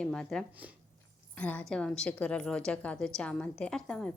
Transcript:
మాత్రం రాజవంశీకురాలు రోజా కాదు చామంతి అర్థమైపోతుంది.